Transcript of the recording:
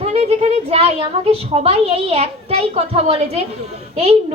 যেখানে যেখানে যাই আমাকে সবাই এই একটাই কথা বলে যে এই।